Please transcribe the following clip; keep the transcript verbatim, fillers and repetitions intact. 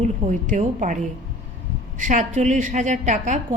হইতেও পারে। সাতচল্লিশ হাজার টাকা।